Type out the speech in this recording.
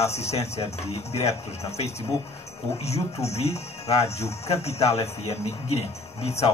Asistência di diretus na Facebook ku YouTube, Rádio Capital FM Guiné-Bissau.